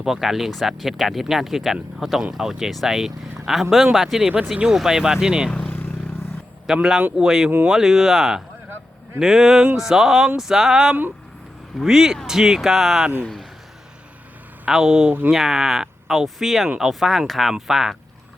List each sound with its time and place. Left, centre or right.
0.0 s speech: centre
4.5 s speech: centre
5.5 s speech: centre
6.7 s speech: centre
14.8 s speech: right
15.3 s speech: centre